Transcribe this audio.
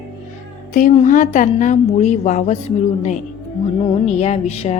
तेव्हा त्यांना मुळी वावच मिळू नये म्हणून या विषयात.